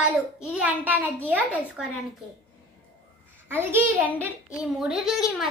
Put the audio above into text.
ఇది ఎంత ఎనర్జీయో తెలుసుకోవడానికి. అలాగే ఈ మూడింటికి.